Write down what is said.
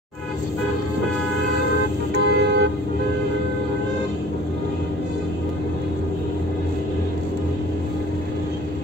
(no speech)